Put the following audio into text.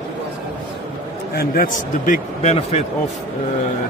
And that's the big benefit of